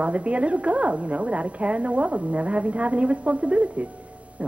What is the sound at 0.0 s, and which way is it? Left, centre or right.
Speech, right.